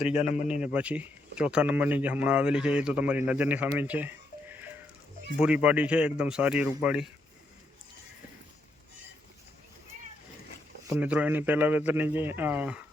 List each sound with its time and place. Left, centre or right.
0.1 s a man's voice: left
0.6 s speech: centre
3.8 s music: centre
5.4 s speech: centre
10.8 s speech: centre